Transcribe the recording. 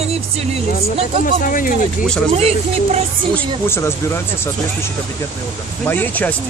Они вселились? На каком основании у них Мы их не просили. Пусть разбираются соответствующие компетентные органы. В моей части.